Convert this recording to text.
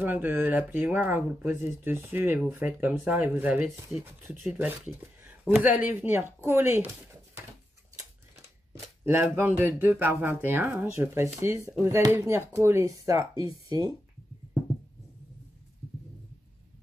De la plioir, hein, vous le posez dessus et vous faites comme ça et vous avez tout de suite votre pli. Vous allez venir coller la bande de 2 par 21, hein, je précise. Vous allez venir coller ça ici.